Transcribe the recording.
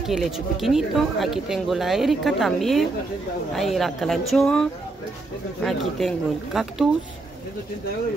Aquí el lecho pequeñito, aquí tengo la Erika también, ahí la calanchoa, aquí tengo el cactus.